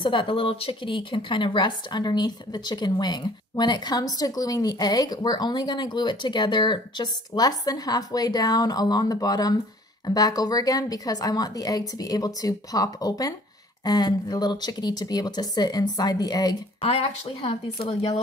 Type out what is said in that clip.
So that the little chickadee can kind of rest underneath the chicken wing. When it comes to gluing the egg, we're only going to glue it together just less than halfway down along the bottom and back over again, because I want the egg to be able to pop open and the little chickadee to be able to sit inside the egg. I actually have these little yellow